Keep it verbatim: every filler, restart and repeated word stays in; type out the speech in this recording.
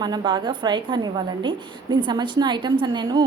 మనం బాగా ఫ్రై కానివ్వాలండి. దీనికి సంబంధించిన ఐటమ్స్ నేను.